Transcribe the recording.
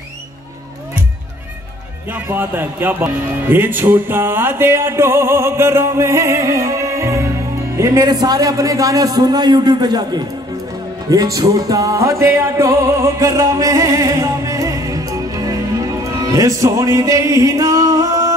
क्या बात है, क्या बात। ये छोटा देआ डोगरा में, ये मेरे सारे अपने गाने सुनना यूट्यूब पे जाके। ये छोटा देआ डोगरा में, ये सोहनी देही ना।